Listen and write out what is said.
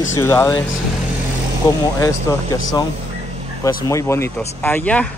Ciudades como estos que son pues muy bonitos. Allá